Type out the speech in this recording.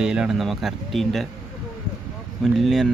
വെയിലാണ്. നമ്മൾ കറക്റ്റിന്റെ മുന്നിൽ.